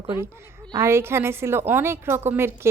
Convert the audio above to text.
করি। আর এখানে ছিল অনেক রকমের।